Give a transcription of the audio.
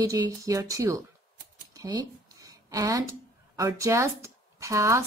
Here too. Okay, and I'll just pass.